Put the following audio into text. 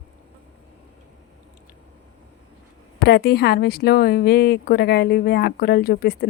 ప్రతి హార్వెస్ట్లో ఇవే కూరగాయలు, ఇవే ఆకుకూరలు చూపిస్తున్నాను.